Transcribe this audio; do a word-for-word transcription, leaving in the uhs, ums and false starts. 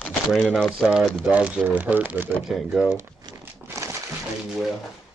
It's raining outside. The dogs are hurt that they can't go anywhere.